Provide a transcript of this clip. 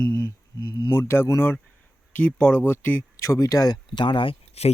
মুদ্রাগুলোর কী পরবর্তী ছবিটা দাঁড়ায় সেই।